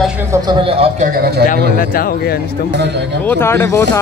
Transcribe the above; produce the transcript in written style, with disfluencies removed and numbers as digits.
अश्विन, सबसे पहले आप क्या कहना चाहेंगे? क्या बोलना चाहोगे अंश तुम? बहुत हार्ड है, बहुत।